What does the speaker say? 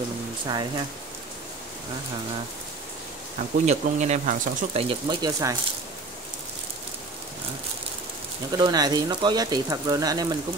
Mình xài ha. Đó, hàng của Nhật luôn nha anh em, hàng sản xuất tại Nhật mới chưa xài. Đó. Những cái đôi này thì nó có giá trị thật rồi nên anh em mình cũng.